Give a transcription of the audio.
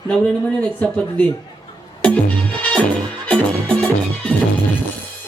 नवऱ्याने म्हणे एक चपाती दे.